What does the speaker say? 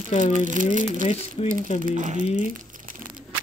Ka, baby. Race queen ka, baby.